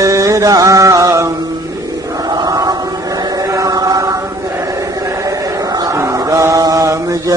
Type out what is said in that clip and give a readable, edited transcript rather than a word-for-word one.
Ram. Shri Ram.